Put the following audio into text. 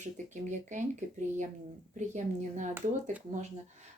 Такі м'якенькі, приємні, приємні на дотик, можна.